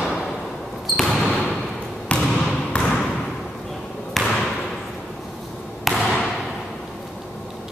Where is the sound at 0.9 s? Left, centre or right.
Centre.